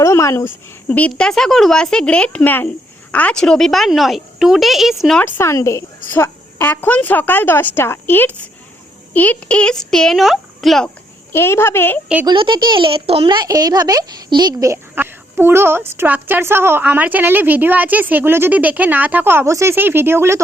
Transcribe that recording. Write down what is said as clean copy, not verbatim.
মানুষ। Vidyasagar was a great man. আজ রবিবার নয়। Today is not Sunday. এখন সকাল 10টা। It is 10 o'clock. এইভাবে এগুলো থেকে এলে তোমরা এইভাবে লিখবে। পুরো স্ট্রাকচার সহ আমার চ্যানেলে ভিডিও আছে, সেগুলো যদি দেখে না থাকো, অবশ্যই সেই ভিডিওগুলো।